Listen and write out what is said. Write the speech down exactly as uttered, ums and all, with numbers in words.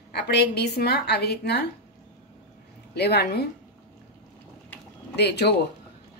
આપણે એક ડીશમાં આવી રીતના લેવાનું. દે જોવો.